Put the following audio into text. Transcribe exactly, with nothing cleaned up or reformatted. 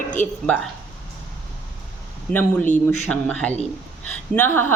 Worth it ba na muli mo siyang mahalin? Nahaha.